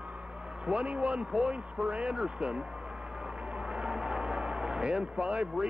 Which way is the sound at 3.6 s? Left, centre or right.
Right.